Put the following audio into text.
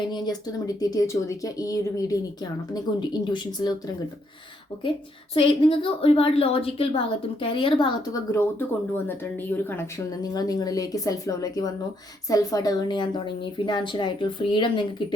കഴിഞ്ഞ് ഞാൻ ജസ്റ്റ് ഒന്ന് മെഡിറ്റേറ്റ് ചെയ്ത് ചോദിക്കുക, ഈ ഒരു വീഡിയോ എനിക്കാണ്. അപ്പോൾ നിങ്ങൾക്ക് ഇൻറ്റ്യൂഷൻസിൽ ഉത്തരം കിട്ടും. ഓക്കെ, സോ നിങ്ങൾക്ക് ഒരുപാട് ലോജിക്കൽ ഭാഗത്തും കരിയർ ഭാഗത്തൊക്കെ ഗ്രോത്ത് കൊണ്ടുവന്നിട്ടുണ്ട് ഈ ഒരു കണക്ഷനിൽ നിന്ന്. നിങ്ങൾ നിങ്ങളിലേക്ക് സെൽഫ് ലവിലേക്ക് വന്നു, സെൽഫായിട്ട് ഏൺ ചെയ്യാൻ തുടങ്ങി, ഫിനാൻഷ്യലായിട്ടുള്ള ഫ്രീഡം നിങ്ങൾക്ക് കിട്ടി.